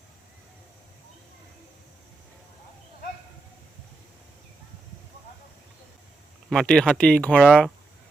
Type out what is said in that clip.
মাটির হাতি, ঘোড়া।